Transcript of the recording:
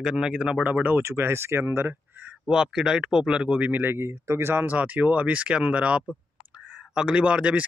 गन्ना कितना बड़ा बड़ा हो चुका है इसके अंदर, वो आपकी डाइट पॉपुलर को भी मिलेगी। तो किसान साथियों, अब इसके अंदर आप अगली बार जब इस